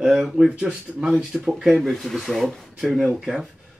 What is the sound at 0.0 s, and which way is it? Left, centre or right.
Speech, centre.